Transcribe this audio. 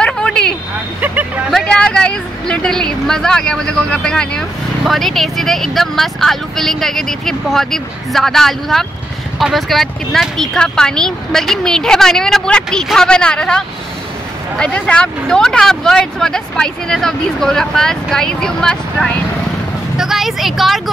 Foodie. But यार guys literally मज़ा आ गया मुझे गोलगप्पे खाने में, बहुत ही टेस्टी थे, एकदम मस्त आलू फिलिंग करके दी थी, बहुत ही ज़्यादा आलू था। और उसके बाद कितना तीखा पानी, बल्कि मीठे पानी में ना पूरा तीखा बना रहा था। I just don't have words for the spiciness of these golgappas. Guys, you must try it. तो guys एक और।